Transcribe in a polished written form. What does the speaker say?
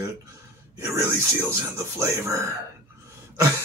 It really seals in the flavor.